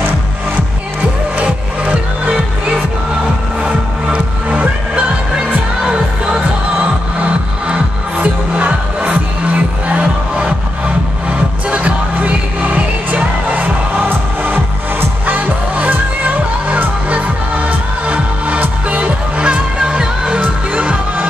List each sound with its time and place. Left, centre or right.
1.4 s music: right
7.6 s music: right
11.7 s music: right
20.3 s music: right